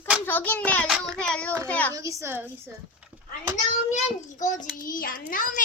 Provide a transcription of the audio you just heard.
그럼 저기 있네요. 일로 오세요. 일로 오세요. 여기 있어요. 여기 있어요. 안 나오면 이거지. 안 나오면.